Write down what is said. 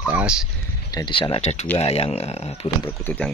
Atas, dan di sana ada dua yang burung perkutut yang.